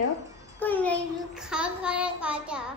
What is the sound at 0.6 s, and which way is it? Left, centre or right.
Child singing, centre.